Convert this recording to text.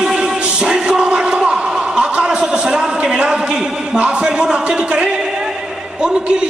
सैकड़ों मर्तबा आका अलैहिस्सलाम के मिलाद की महफिल मुनअकिद करें, उनके लिए।